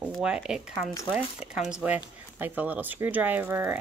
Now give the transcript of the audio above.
What it comes with. It comes with like the little screwdriver.